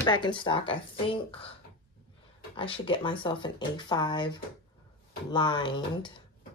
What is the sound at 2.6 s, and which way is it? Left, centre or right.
Speech, centre.